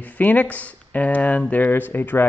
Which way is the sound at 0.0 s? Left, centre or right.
Centre.